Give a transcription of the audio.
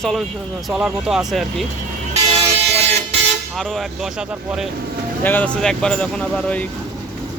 চলার মতো আছে আর কি। পরে আরও এক 10,000 পরে দেখা যাচ্ছে যে একবারে যখন আবার ওই।